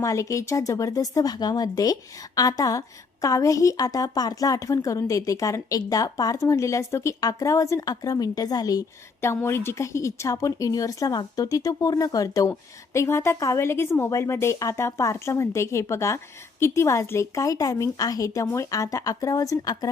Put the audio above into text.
मालिकेच्या जबरदस्त भागामध्ये आता काव्याही आता पार्थला आठवण करून देते, कारण एकदा पार्थ म्हणलेला असतो की 11 वाजून 11 मिनटं झाली, त्यामुळे जी काही इच्छा आपण युनिव्हर्सला मागतो ती तो पूर्ण करतो. तेव्हा आता काव्या लगेच मोबाईलमध्ये आता पार्थला म्हणते, हे बघा किती वाजले, काय टायमिंग आहे, त्यामुळे आता 11 वाजून 11.